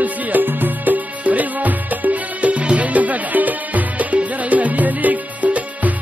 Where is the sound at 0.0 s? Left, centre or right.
Right.